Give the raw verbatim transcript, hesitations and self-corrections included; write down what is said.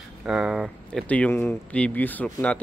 Uh, ito yung previous roof natin.